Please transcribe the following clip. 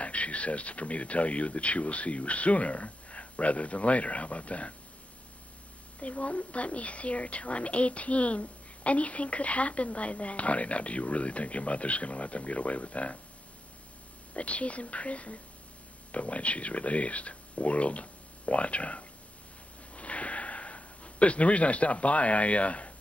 She says for me to tell you that she will see you sooner rather than later. How about that? They won't let me see her till I'm 18. Anything could happen by then. Honey, now, do you really think your mother's going to let them get away with that? But she's in prison. But when she's released, world, watch out. Listen, the reason I stopped by, I